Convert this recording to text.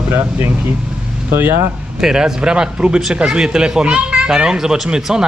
Dobra, dzięki. To ja teraz w ramach próby przekazuję telefon Tarong. Zobaczymy, co.